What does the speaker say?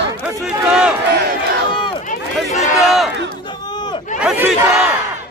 할 수 있다! 할 수 있다! 할 수 있다!